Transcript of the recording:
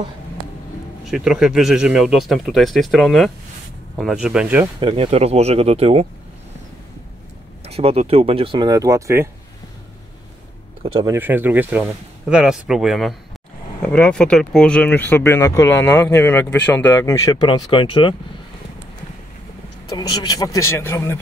Czyli trochę wyżej, żeby miał dostęp tutaj z tej strony. Mam nadzieję, że będzie. Jak nie, to rozłożę go do tyłu. Chyba do tyłu będzie w sumie nawet łatwiej. Tylko trzeba będzie wsiąść z drugiej strony. Zaraz spróbujemy. Dobra, fotel położyłem już sobie na kolanach. Nie wiem, jak wysiądę, jak mi się prąd skończy. To może być faktycznie drobny